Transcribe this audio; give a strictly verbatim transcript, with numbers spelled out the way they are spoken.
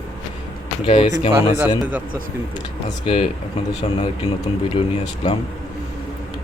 Guys, কেমন আছেন? যাচ্ছিস কিন্তু। আজকে আপনাদের সামনে একটি নতুন ভিডিও নিয়ে আসলাম।